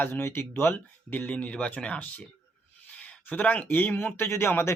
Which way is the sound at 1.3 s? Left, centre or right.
Left.